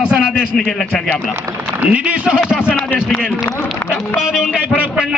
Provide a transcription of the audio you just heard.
शासन आदेश निघेल, लक्षात घ्या. आपला निधीसह शासन आदेश निघेल. टप्पा देऊन काही फरक पडणार.